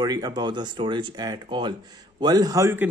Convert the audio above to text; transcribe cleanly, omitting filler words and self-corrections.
Worry about the storage at all. Well, how you can